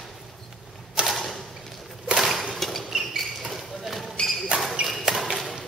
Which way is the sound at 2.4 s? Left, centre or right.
Centre.